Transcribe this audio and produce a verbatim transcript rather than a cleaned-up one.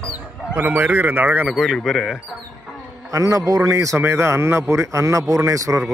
இப்போ நம்ம இருக்கிற இந்த அழகான கோயிலுக்கு பேர் அன்னபூர்ணி சமேத அன்னபூரி அன்னபூர்ணேஸ்வரர்.